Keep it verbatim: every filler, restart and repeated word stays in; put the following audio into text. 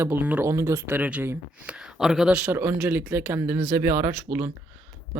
Bulunur onu göstereceğim. Arkadaşlar, öncelikle kendinize bir araç bulun.